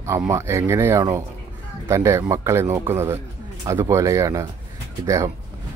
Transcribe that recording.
അമ്മ എങ്ങനെയാണോ തന്റെ മക്കളെ നോക്കുന്നത് അതുപോലെയാണ് ഇദ്ദേഹം.